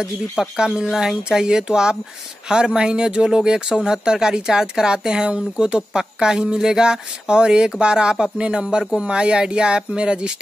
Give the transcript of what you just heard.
GB पक्का मिलना ही चाहिए। तो आप हर महीने जो लोग 169 का रिचार्ज कराते हैं उनको तो पक्का ही मिलेगा। और एक बार आप अपने नंबर को my idea app में रजिस्टर।